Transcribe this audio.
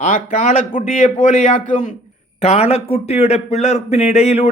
ആ കാളക്കുട്ടിയെ പോലെയാക്കും. കാളക്കുട്ടിയുടെ പിളർപ്പിനിടയിലൂടെ.